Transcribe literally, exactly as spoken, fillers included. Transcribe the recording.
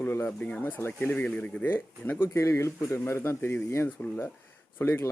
சொல்லலை அப்படிங்கிற மாதிரி சில கேள்விகள் இருக்குது. எனக்கும் கேள்வி எழுப்புற மாதிரி தான் தெரியுது. ஏன் சொல்லலை, சொல்லியிருக்கலாம்.